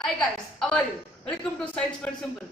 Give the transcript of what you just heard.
Hi guys, how are you? Welcome to Science Made Simple.